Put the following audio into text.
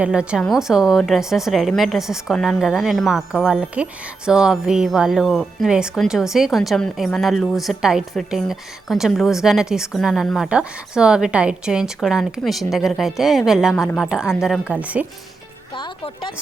వెళ్ళొచ్చాము. So dresses, readymade dresses కొన్నాను కదా నేను మా అక్క వాళ్ళకి. సో అవి వాళ్ళు వేసుకుని చూసి కొంచెం ఏమన్నా loose, tight fitting కొంచెం లూజ్గానే తీసుకున్నాను అనమాట. సో అవి టైట్ చేయించుకోవడానికి మిషన్ దగ్గరికి అయితే వెళ్ళామన్నమాట అందరం కలిసి.